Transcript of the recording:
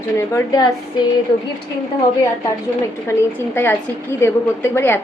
জনের বার্থডে আসছে, তো গিফট কিনতে হবে, আর তার জন্য একটুখানি চিন্তায় আছি কি দেবো। প্রত্যেকবারই।